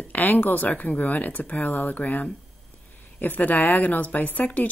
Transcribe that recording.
Angles are congruent, it's a parallelogram. If the diagonals bisect each